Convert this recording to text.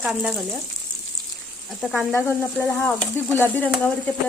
कांदा घालूया. आता कांदा घालून आपल्याला हा अगदी गुलाबी रंगावरती आपल्याला.